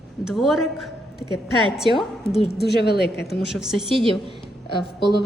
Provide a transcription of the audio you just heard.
Дворик, таке patio, дуже, дуже велике, тому що в сусідів в половині.